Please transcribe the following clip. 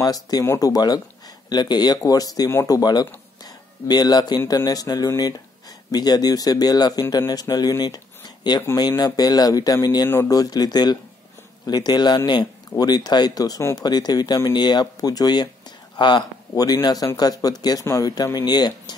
માસથી મોટું બાળક, એટલે કે 1 વર્ષથી મોટું બાળક, 2 લાખ ઇન્ટરનેશનલ યુનિટ, બીજા દિવસે 2 લાખ ઇન્ટરનેશનલ યુનિટ. એક મહિના પહેલાં વિટામિન એનો ડોઝ લીધેલાને ઓરી થાય તો શું ફરીથી વિટામિન એ આપવું જોઈએ? હા, ઓરીના શંકાસ્પદ કેસમાં વિટામિન એ.